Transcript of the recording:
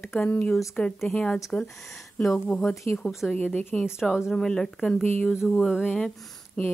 लटकन यूज़ करते हैं आजकल लोग, बहुत ही खूबसूरत। ये देखें इस ट्राउज़र में लटकन भी यूज़ हुए हुए हैं। ये।